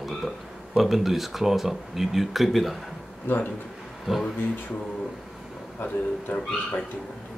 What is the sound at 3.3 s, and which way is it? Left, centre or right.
Speech, left.